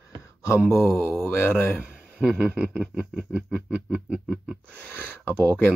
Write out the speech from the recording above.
ഹമ്പോ വേറെ. അപ്പോൾ ഓക്കെ.